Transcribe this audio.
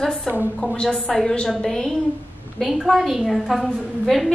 Como já saiu já bem, bem clarinha. Tava um vermelho.